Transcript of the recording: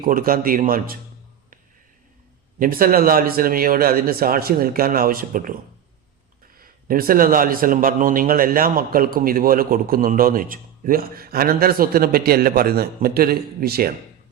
കൊടുക്കാൻ തീരുമാനിച്ചു. നബി സല്ലല്ലാഹു അലൈഹി വസല്ലമയോട് അതിന് സാക്ഷി നിൽക്കാൻ ആവശ്യപ്പെട്ടു. നബി സല്ലല്ലാഹു അലൈഹി വസല്ലം പറഞ്ഞു, നിങ്ങൾ എല്ലാ മക്കൾക്കും ഇതുപോലെ കൊടുക്കുന്നുണ്ടോ എന്ന് ചോദിച്ചു. ഇത് അനന്തര സ്വത്തിനെ പറ്റിയല്ല പറയുന്നത്, മറ്റൊരു വിഷയമാണ്.